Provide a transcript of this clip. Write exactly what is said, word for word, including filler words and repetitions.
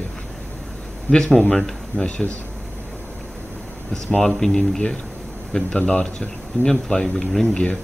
This movement meshes the small pinion gear with the larger pinion flywheel ring gear.